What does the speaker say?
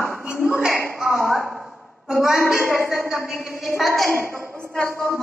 हिंदू है और भगवान के दर्शन करने के लिए जाते हैं तो उस स्थल को।